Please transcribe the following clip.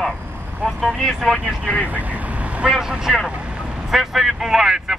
Основні сьогоднішні ризики. В першу чергу, це все відбувається.